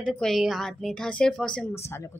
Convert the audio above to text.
तो कोई हाथ नहीं था, सिर्फ और सिर्फ मसाले को।